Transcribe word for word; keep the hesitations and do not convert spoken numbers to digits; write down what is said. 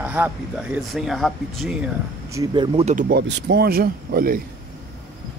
Rápida, resenha rapidinha de bermuda do Bob Esponja. Olha aí.